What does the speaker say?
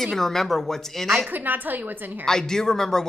Even remember what's in it. I could not tell you what's in here. I do remember.